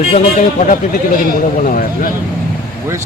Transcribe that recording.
West Bengal থেকে কটা পেতে চলেছেন বলে মনে হয় আপনার? ওয়েস্ট।